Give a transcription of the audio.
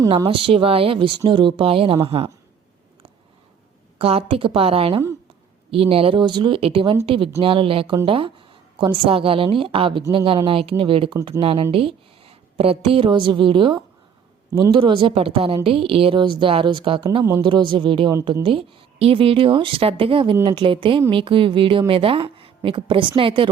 నమః శివాయ విష్ణు రూపాయ నమః. కార్తీక పారాయణం ఈ నెల రోజులు ఎటువంటి విఘ్నాలు లేకుండా కొనసాగాలని ఆ విఘ్న గణనాయకుని వేడుకుంటున్నానండి. ప్రతిరోజు వీడియో ముందు రోజే పెడతానండి. ఏ రోజుదో ఆ రోజు కాకుండా ముందు రోజు వీడియో ఉంటుంది. ఈ వీడియో శ్రద్ధగా విన్నట్లయితే మీకు ఈ వీడియో మీద మీకు ప్రశ్న అయితే.